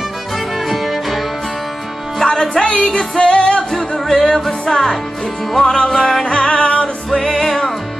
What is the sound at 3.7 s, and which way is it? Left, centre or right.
Music, centre.